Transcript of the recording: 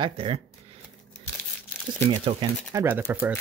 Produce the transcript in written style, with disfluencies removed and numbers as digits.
Back there. Just give me a token. I'd rather prefer a